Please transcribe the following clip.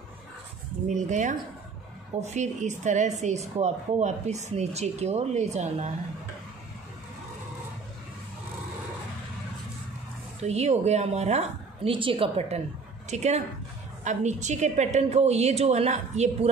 मिल गया। और फिर इस तरह से इसको आपको वापस नीचे की ओर ले जाना है। तो ये हो गया हमारा नीचे का पैटर्न, ठीक है ना। अब नीचे के पैटर्न को ये जो है ना, ये पूरा।